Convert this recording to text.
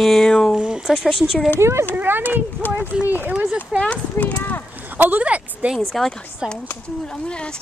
First person shooter. He was running towards me. It was a fast react. Oh, look at that thing. It's got like a silencer. Dude, I'm gonna ask.